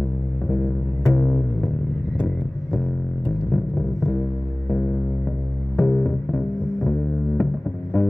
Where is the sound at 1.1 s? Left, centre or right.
Left.